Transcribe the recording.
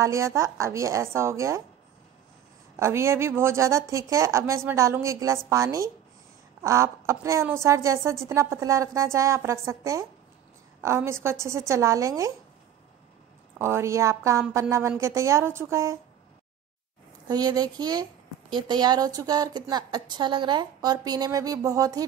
लिया था। अब ये ऐसा हो गया है। अब ये अभी बहुत ज़्यादा थिक है। अब मैं इसमें डालूंगी एक गिलास पानी। आप अपने अनुसार जैसा जितना पतला रखना चाहें आप रख सकते हैं। अब हम इसको अच्छे से चला लेंगे और ये आपका आम पन्ना बनके तैयार हो चुका है। तो ये देखिए, ये तैयार हो चुका है और कितना अच्छा लग रहा है और पीने में भी बहुत ही।